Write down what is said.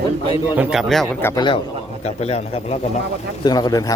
เพิ่นกลับแล้วเพิ่นกลับไปแล้วเพิ่นกลับไปแล้วนะครับแล้วก็เนาะซึ่งเราก็เดินทาง